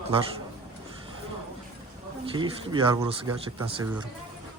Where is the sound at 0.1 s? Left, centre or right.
Centre.